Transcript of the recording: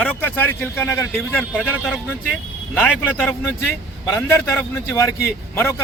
మరొక్కసారి చిల్కానగర్ డివిజన్ ప్రజల తరఫు నుంచి, నాయకుల తరఫు నుంచి, మనందరి తరఫు నుంచి వారికి మరొక